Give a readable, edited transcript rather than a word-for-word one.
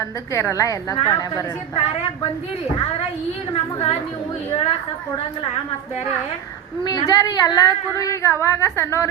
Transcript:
ಒಂದಕ್ಕೆ ಇರಲ್ಲ, ಎಲ್ಲ ಕೊನೆ ಬರುತ್ತೆ. ದಾರ್ಯಾಗ ಬಂದಿರಿ, ಆದ್ರ ಈಗ ನಮಗ ನೀವು ಹೇಳಾಕ ಕೊಡಂಗಿಲ್ಲ ಮತ್ ಬೇರೆ. ಮೇಜರ್ ಎಲ್ಲಕ್ಕೂ ಈಗ ಅವಾಗ ಸಣ್ಣವ್ರು.